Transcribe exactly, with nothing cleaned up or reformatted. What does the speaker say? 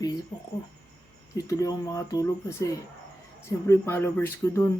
Facebook ko. Di tuloy ako makatulog kasi siyempre followers ko dun.